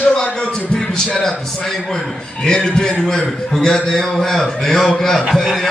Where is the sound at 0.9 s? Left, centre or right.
Centre.